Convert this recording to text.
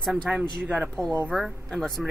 Sometimes you got to pull over and let somebody